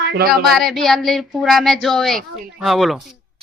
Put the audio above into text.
કે અમારે બી અલીપુરા में જોવે. હા, બોલો.